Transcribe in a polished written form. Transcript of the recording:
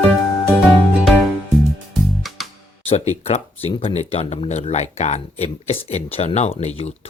สวัสดีครับ สิงห์พเนจรดำเนินรายการ MSN Channel ใน YouTube.